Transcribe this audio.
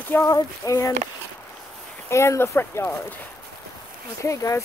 Yard and the front yard. Okay, guys.